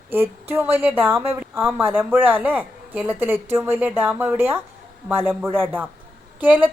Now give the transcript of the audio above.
ഏറ്റവും വലിയ ഡാം എവിടെ? ആ മലമ്പുഴ അല്ലേ? കേരളത്തിലെ ഏറ്റവും വലിയ ഡാം എവിടെയാ? മലമ്പുഴ ഡാം. കേരള.